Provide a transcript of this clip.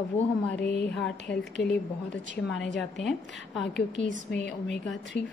वो हमारे heart health के लिए बहुत अच्छे माने जाते हैं, क्योंकि इसमें ओमेगा 3।